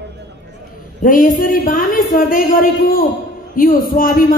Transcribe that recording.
र यसरी बामे सर्दै गरेको यो स्वाभिमान।